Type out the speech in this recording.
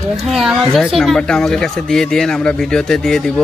হ্যাঁ, আমার যাই হোক, নাম্বারটা আমাদের কাছে দিয়ে দিয়েন, আমরা ভিডিওতে দিয়ে দিব।